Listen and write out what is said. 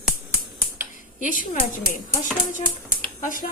Yeşil mercimeğim haşlanacak.